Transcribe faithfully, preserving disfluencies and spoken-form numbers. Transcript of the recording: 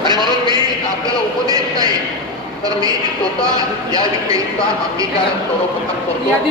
आणि म्हणून मी आपल्याला उपदेश नाही, तर मी स्वतः या विषयीचा अंगीकार सर्वप्रथम करतो.